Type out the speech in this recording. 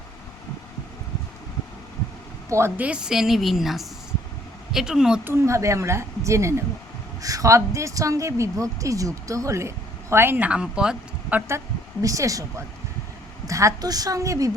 পদের শ্রেণীবিন্যাস একটু নতুনভাবে আমরা জেনে নেব। শব্দের সঙ্গে বিভক্তি যুক্ত হলে হয় নামপদ, অর্থাৎ বিশেষ্য পদ। ধাতুর সঙ্গে।